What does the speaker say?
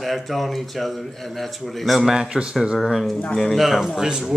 Stacked on each other, and that's where they No slept. mattresses or any comfort. No, just.